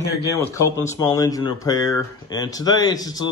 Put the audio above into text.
Here again with Copeland Small Engine Repair, and today it's just a